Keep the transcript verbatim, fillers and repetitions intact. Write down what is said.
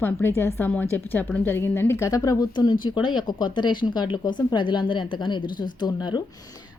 పంపిణీ చేస్తాము అని చెప్పి చెప్పడం జరిగిందండి. గత ప్రభుత్వం నుంచి కూడా ఈ యొక్క కొత్త రేషన్ కార్డుల కోసం ప్రజలందరూ ఎంతగానో ఎదురు చూస్తూ ఉన్నారు.